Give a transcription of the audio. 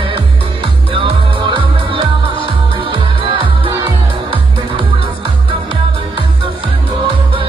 Y ahora me llamas, me quieres bien, me juras que has cambiado y piensas en volver.